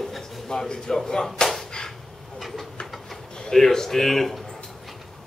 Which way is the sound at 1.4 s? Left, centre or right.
Centre.